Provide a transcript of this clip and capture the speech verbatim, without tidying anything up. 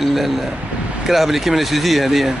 الكراهب اللي كيما الإيسوزو هذه.